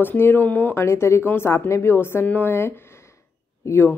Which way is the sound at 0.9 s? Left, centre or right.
Left.